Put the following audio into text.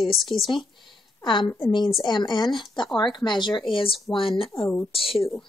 Excuse me, it means MN. The arc measure is 102.